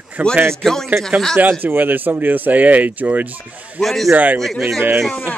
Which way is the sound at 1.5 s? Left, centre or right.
Right.